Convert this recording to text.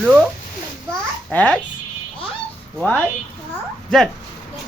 X Y Z.